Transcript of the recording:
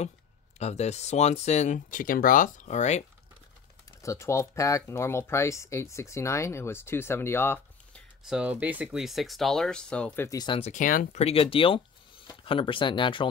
Of this Swanson chicken broth. All right, it's a 12 pack, normal price $8.69. It was $2.70 off, so basically $6, so 50 cents a can. Pretty good deal. 100% natural,